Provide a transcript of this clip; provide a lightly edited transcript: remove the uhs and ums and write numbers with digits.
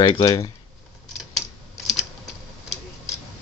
Regular.